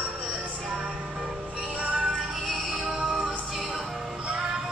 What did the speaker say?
The sky. We are heroes tonight.